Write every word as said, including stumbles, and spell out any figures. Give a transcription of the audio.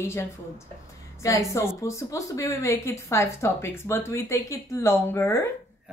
Asian food. Guys, so supposed to be we make it five topics, but we take it longer.